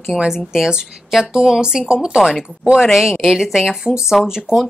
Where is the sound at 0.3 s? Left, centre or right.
Centre.